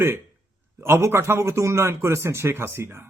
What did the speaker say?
অবকাঠামোগত উন্নয়ন করেছেন শেখ হাসিনা।